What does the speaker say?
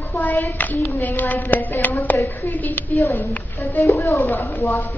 Quiet evening like this, I almost get a creepy feeling that they will walk.